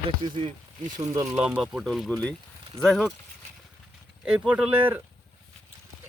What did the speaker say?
দেখতেছি কি সুন্দর লম্বা পটলগুলি। যাই হোক, এই পটলের